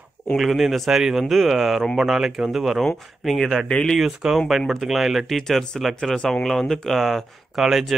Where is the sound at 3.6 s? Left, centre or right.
Left.